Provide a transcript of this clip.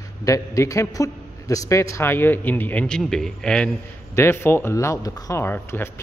that they can put the spare tire in the engine bay and therefore allow the car to have